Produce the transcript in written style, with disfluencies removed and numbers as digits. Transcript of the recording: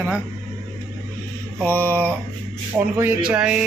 ना, और उनको ये चाय।